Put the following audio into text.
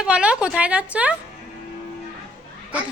বলো, কোথায় যাচ্ছ?